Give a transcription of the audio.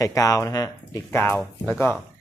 ส่กาวนะฮะติดกาวแล้วก็